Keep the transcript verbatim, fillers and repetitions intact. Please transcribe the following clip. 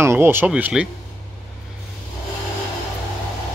Wash, obviously.